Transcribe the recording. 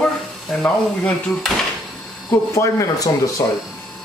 And now we're going to cook 5 minutes on this side.